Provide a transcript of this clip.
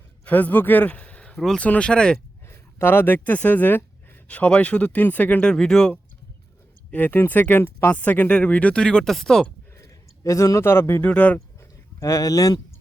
ফেসবুকের রুলস অনুসারে তারা দেখতেছে যে সবাই শুধু 3 সেকেন্ডের ভিডিও, 3 সেকেন্ড 5 সেকেন্ডের ভিডিও তৈরি করতেছে, তো এজন্য তারা ভিডিওটার লেন্থ।